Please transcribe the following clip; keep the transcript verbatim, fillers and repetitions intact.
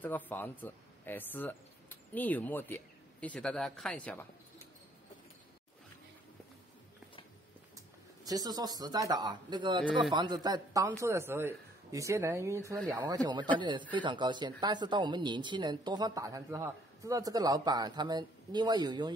这个房子，哎，是另有目的，一起带大家看一下吧。其实说实在的啊，那个这个房子在当初的时候，有些人愿意出了两万块钱，我们当地人是非常高兴。但是当我们年轻人多方打探之后，知道这个老板他们另外有拥。